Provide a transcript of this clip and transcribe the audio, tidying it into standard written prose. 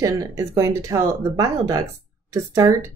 Is going to tell the bile ducts to start